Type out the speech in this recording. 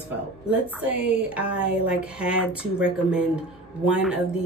Felt. Let's say I like had to recommend one of